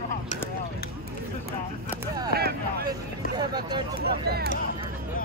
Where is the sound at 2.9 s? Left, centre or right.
Centre.